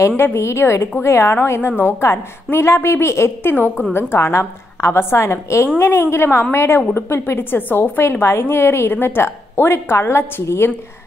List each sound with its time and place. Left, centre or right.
0.2 s a woman's voice: left
3.5 s a woman's voice: left
3.9 s a woman's voice: left